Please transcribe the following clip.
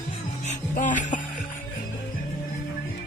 ป้า